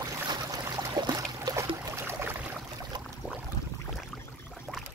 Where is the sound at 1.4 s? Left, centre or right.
Right.